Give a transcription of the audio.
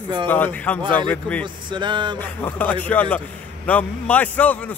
Ustad Hamza with me. MashaAllah. Now, myself and